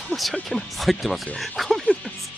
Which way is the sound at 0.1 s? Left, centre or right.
Centre.